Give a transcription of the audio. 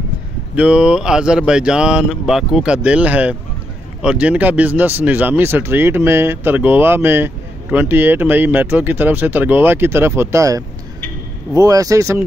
जो Azerbaijan Baku का दिल है और जिनका बिज़नेस निज़ामी स्ट्रीट में, तरगोवा में 28 मई मेट्रो की तरफ से तरगोवा की तरफ होता है, वो ऐसे ही।